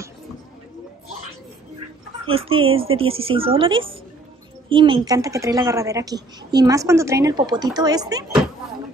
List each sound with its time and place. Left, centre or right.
2.2 s a woman's voice: right